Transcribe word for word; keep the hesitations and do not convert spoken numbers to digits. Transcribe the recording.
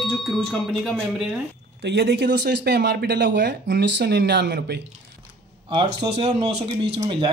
जो cruise company का membrane है। तो ये देखिए दोस्तों, इस पर M R P डला हुआ है उन्नीस सौ निन्यानवे रुपये, आठ सौ से और नौ सौ के बीच में मिल जाएगा।